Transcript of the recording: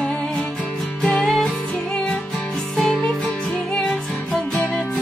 This year, to save me from tears, I'll give it to